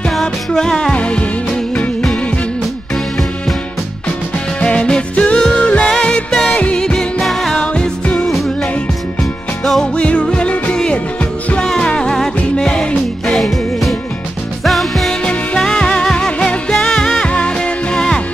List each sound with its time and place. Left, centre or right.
0.1 s music: centre
4.6 s music: centre
7.6 s music: centre
9.9 s music: centre
13.3 s music: centre
15.2 s music: centre